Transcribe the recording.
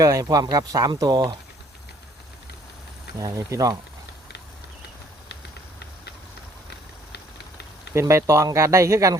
ให้พร้อมครับสามตัว นี่พี่น้อง เป็นใบตองก็ได้คือกัน